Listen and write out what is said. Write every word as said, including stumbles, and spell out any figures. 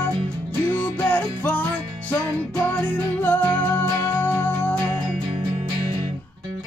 You better find somebody to love.